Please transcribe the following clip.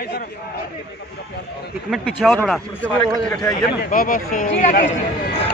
एक मिनट पीछे आओ थोड़ा। सारे कट्ठे कट्ठे आइए ना। बस। जी राकेश जी।